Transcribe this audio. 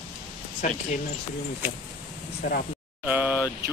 Sir, खेल नर्सरियों में sir आप जो।